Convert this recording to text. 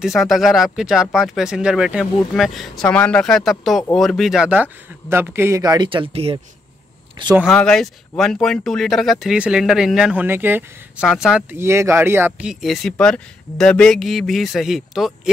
ही साथ अगर आपके 4-5 पैसेंजर बैठे हैं, बूट में सामान रखा है, तब तो और भी ज़्यादा दब के ये गाड़ी चलती है। सो हाँ गाइस, 1.2 लीटर का 3 सिलेंडर इंजन होने के साथ साथ ये गाड़ी आपकी एसी पर दबेगी भी सही। तो।